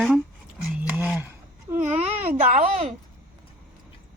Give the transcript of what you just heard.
এখন। দারুণ।